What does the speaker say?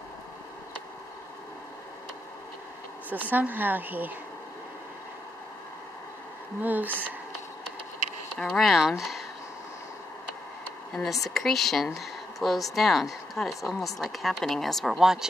So somehow he moves around and the secretion flows down. God, it's almost like happening as we're watching.